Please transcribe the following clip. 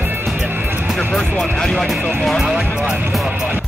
Yeah. It's your first one. How do you like it so far? I like it a lot. It's a lot of fun.